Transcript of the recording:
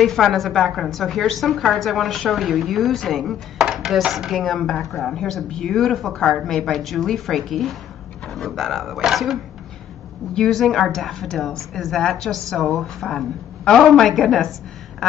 Fun as a background. So here's some cards I want to show you using this gingham background. Here's a beautiful card made by Julie Frakey. I'll move that out of the way too. Using our daffodils. Is that just so fun? Oh my goodness.